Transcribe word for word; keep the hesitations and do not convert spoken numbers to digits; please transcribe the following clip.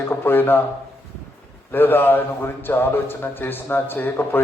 చేయకపోయినా, లేదా ఆయన గురించి ఆలోచన చేసినా చేయకపోయినా.